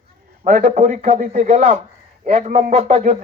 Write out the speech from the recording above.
মানে একটা পরীক্ষা দিতে গেলাম, 1 নম্বরটা যদি।